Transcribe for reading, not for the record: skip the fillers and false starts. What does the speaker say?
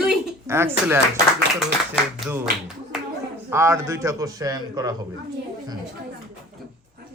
Excellent, সঠিক উত্তর হচ্ছে 2। আর দুইটা কোশ্চেন করা হবে।